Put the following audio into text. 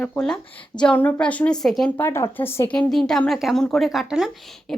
করলাম যে অন্নপ্রাশনের second part, অর্থাৎ সেকেন্ড দিনটা আমরা কেমন করে কাটালাম।